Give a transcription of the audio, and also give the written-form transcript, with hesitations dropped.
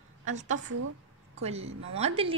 الطفوا كل المواد اللي.